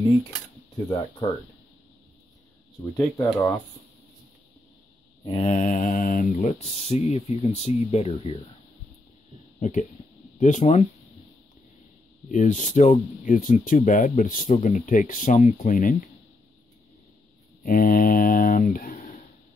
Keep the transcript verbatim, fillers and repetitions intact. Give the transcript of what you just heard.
Unique to that card. So we take that off, and let's see if you can see better here. Okay, this one is still, isn't too bad, but it's still gonna take some cleaning. And